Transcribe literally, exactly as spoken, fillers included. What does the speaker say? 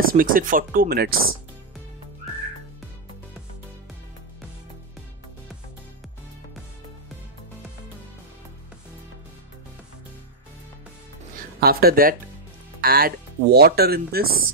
Just mix it for two minutes. After that, add water in this.